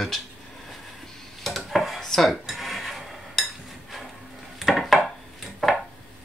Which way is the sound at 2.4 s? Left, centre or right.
Centre.